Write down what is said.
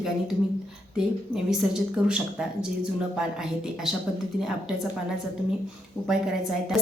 ठिकाणी तुम्ही ते विसर्जित करू शकता, जे जुनं पान आहे ते. अशा पद्धतीने आपट्याचा पानाचा तुम्ही उपाय करायचा आहे.